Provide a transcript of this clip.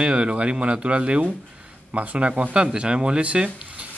Medio del logaritmo natural de u más una constante, llamémosle c.